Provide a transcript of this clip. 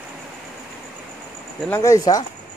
Yan lang guys ha.